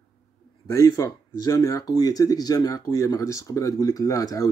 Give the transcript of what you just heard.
ضعيفة، جامعه قوية، حتى ديك الجامعة قوية ما غاديش تقبلها، تقول لك لا تعاود.